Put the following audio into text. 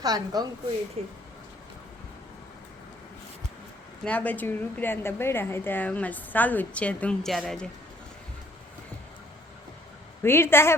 ખાન કંકુઈથી ને આ બાજુ રૂગડા ને બૈડા હે, ત્યાં અમારે ચાલુ જ છે ધૂમચારા છે. વીરતા હે.